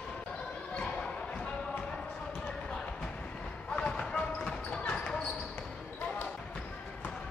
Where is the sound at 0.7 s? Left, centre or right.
Left.